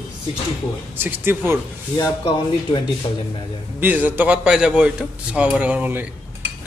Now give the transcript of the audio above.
64। 64। ये आपका ओनली 20,000 में आ जाएगा। 20,000 টকাত পাই যাব এইটো, চাব পাৰে কৰিবলৈ।